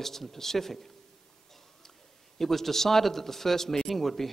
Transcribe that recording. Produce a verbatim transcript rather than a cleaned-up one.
Western Pacific. It was decided that the first meeting would be